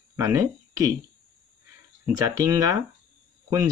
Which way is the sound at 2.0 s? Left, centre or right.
Centre.